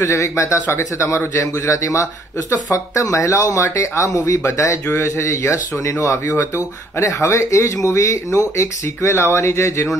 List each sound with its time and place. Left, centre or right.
0.0 s speech: left
4.9 s speech: left